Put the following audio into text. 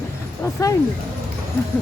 Basar mı?